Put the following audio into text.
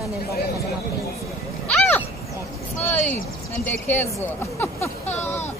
Anaimba ngoma za mapenzi. Ai, nadekezwa.